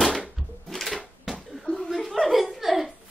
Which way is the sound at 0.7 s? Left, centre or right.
Centre.